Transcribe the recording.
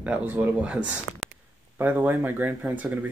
That was what it was. By the way, my grandparents are going to be